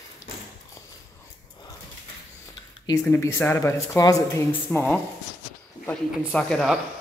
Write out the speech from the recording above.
He's going to be sad about his closet being small, but he can suck it up.